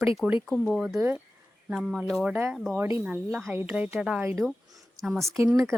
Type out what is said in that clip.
இப்படி குளிக்கும்போது நம்மளோட பாடி நல்லா ஹைட்ரேட்டடாக ஆகிடும். நம்ம ஸ்கின்னுக்கு.